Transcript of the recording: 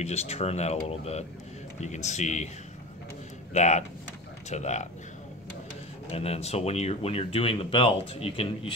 Just turn that a little bit, you can see that to that. And then so when you're doing the belt, you